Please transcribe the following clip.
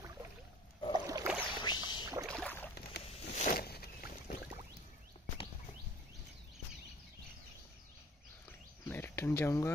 मैं रिटर्न जाऊंगा।